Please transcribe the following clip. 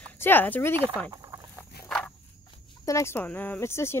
So yeah, that's a really good find. The next one, it's this.